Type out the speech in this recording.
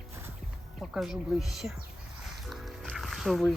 Покажу ближче, що ви.